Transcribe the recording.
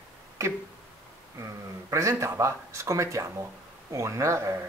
che presentava, scommettiamo, un